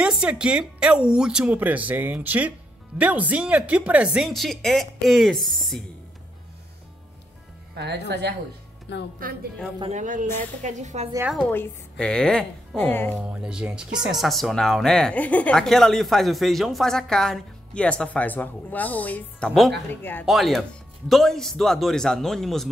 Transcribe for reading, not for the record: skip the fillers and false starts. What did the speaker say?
Esse aqui é o último presente. Deusinha, que presente é esse? Panela de fazer arroz. Não, é uma panela elétrica de fazer arroz. É? Olha, gente, que sensacional, né? Aquela ali faz o feijão, faz a carne e essa faz o arroz. O arroz. Tá bom? Obrigada. Olha, dois doadores anônimos.